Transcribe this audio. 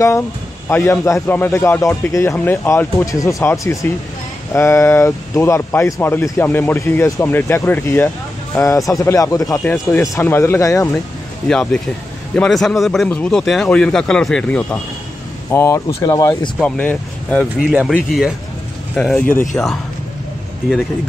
I am Zahid from car.pk। हमने Alto 660 cc 2022 model इसकी हमने मॉडिफिकेशन किया, इसको हमने डेकोरेट किया है। सबसे पहले आपको दिखाते हैं इसको, ये सन वाइज़र लगाए हैं हमने, ये आप देखें, ये हमारे सन वाइज़र बड़े मजबूत होते हैं और इनका कलर फेड नहीं होता। और उसके अलावा इसको हमने व्हील एमरी की है, ये देखिए आप, ये देखिए।